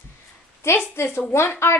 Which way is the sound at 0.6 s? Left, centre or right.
Left.